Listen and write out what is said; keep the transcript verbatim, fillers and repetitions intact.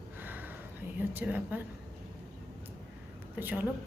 এই হচ্ছে ব্যাপার। তো চলো।